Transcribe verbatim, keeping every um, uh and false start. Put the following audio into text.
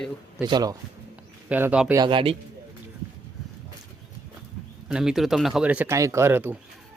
તો ચલો, પહેલાં તો આપણી આ ગાડી. અને મિત્રો, તમને ખબર હશે કાંઈ ઘર હતું.